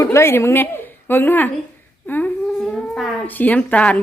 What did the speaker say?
เลยนี่มึงเนี่ยเบิ่งดูฮะ สีน้ำตาล สีน้ำตาล.